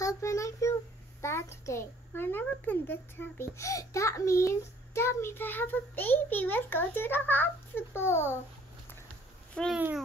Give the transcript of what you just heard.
Husband, I feel bad today. I've never been this happy. That means I have a baby. Let's go to the hospital.